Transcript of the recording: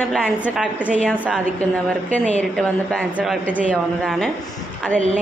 Plants collect ചെയ്യാൻ സാധിക്കുന്നവർക്ക് നേരിട്ട് വന്ന് പ്ലാന്റ്സ് കളക്ട് ചെയ്യാവുന്നതാണ്. അതല്ലെങ്കിൽ.